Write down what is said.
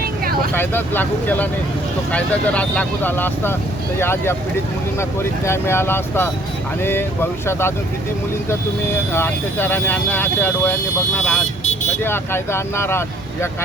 तो कायदाच लागू केला नाही. तो कायदा जर आज लागू झाला असता तर आज या पीडित मुलींना त्वरित न्याय मिळाला असता. आणि भविष्यात अजून किती मुलींचा तुम्ही अत्याचार आणि अन्याय अशा डोळ्यांनी बघणार आहात? कधी हा कायदा आणणार आहात? या.